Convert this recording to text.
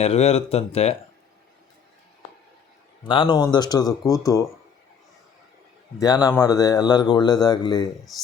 ನೆರವೇರುತ್ತಂತೆ. ನಾನು ಒಂದಷ್ಟೊತ್ತು ಕೂತು ಧ್ಯಾನ ಮಾಡಿದೆ, ಎಲ್ಲರಿಗೂ ಒಳ್ಳೆಯದಾಗಲಿ.